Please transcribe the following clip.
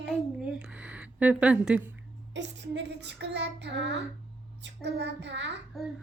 Anne. Efendim. Üstünde de çikolata. Çikolata.